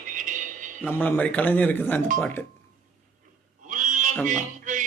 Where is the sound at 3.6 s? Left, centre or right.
Right.